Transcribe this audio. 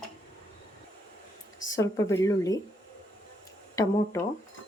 ಸ್ವಲ್ಪ ಬೆಳ್ಳುಳ್ಳಿ, ಟೊಮೊಟೊ.